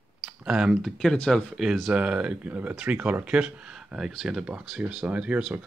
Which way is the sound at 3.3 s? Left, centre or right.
Centre.